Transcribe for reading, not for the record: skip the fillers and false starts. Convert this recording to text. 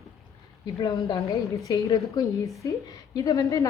இவ்வளவும் தாங்க. இது செய்கிறதுக்கும் ஈஸி. இதை வந்து.